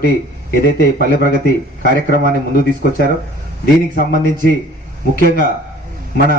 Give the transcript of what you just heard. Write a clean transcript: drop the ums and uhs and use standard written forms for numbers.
ఏదైతే పల్లె ప్రగతి కార్యక్రమాన్ని ముందుకు తీసుకొచ్చారో దీనికి సంబంధించి ముఖ్యంగా మన